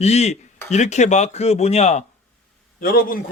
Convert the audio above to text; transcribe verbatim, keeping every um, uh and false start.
이 이렇게 막 그 뭐냐, 여러분.